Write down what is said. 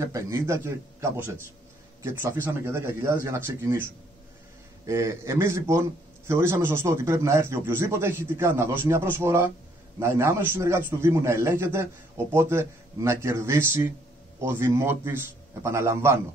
Και 50 και κάπως έτσι. Και τους αφήσαμε και 10.000 για να ξεκινήσουν. Εμείς λοιπόν θεωρήσαμε σωστό ότι πρέπει να έρθει οποιοσδήποτε έχει ηχητικά να δώσει μια προσφορά, να είναι άμεσος συνεργάτης του Δήμου, να ελέγχεται, οπότε να κερδίσει ο δημότης, επαναλαμβάνω.